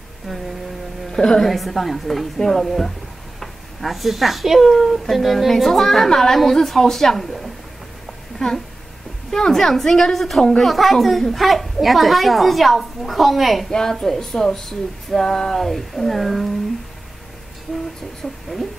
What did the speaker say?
一次放两只的意思。没有了，没有了。啊，自放。美洲豹和马来貘是超像的，你看，这两只应该就是同个。它我把它一只脚浮空哎。鸭嘴兽是在。鸭嘴兽，